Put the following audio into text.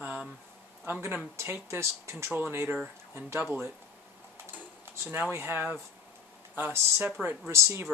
I'm going to take this controllinator and double it. So now we have a separate receiver.